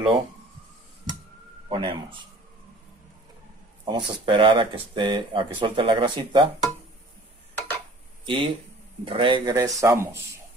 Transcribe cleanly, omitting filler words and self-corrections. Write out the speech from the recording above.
Lo ponemos. Vamos a esperar a que suelte la grasita y regresamos.